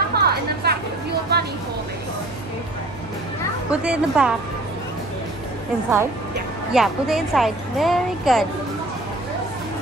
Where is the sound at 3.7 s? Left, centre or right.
Centre.